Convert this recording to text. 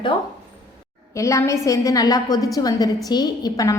எல்லாமே சேர்ந்து நல்லா கொதிச்சு வந்துருச்சு. இப்போ நம்ம